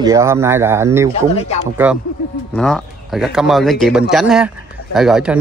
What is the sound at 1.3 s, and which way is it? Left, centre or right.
Speech, centre.